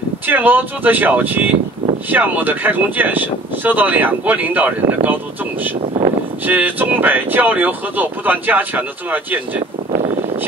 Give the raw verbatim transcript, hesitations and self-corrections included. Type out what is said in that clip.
天河住宅小区项目的开工建设受到两国领导人的高度重视，是中白交流合作不断加强的重要见证。